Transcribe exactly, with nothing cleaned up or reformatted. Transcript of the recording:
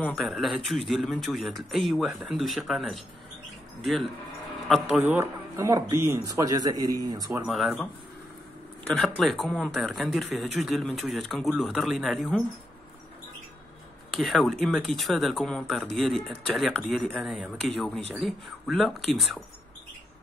Commentaire على هاد جوج ديال المنتوجات لأي واحد عنده شي قناة ديال الطيور، المربيين سواء الجزائريين سواء المغاربة، كنحط ليه commentaire كندير فيه جوج ديال المنتوجات، كنقول له هضر لينا عليهم، كيحاول اما كيتفادى ال commentaire ديالي، التعليق ديالي انايا ما كيجاوبنيش عليه، ولا كيمسحو.